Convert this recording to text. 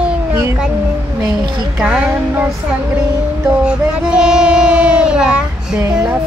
Y mexicanos al grito de guerra, de la